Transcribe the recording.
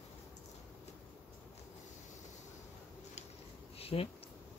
Și